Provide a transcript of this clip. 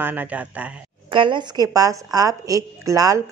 माना जाता है। कलश के पास आप एक लाल।